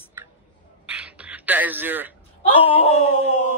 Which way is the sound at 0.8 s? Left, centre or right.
Centre.